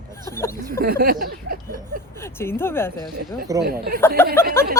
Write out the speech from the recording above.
같이 많이 찍고 있고 네, 지금 인터뷰하세요 지금? 그런 것 같아요.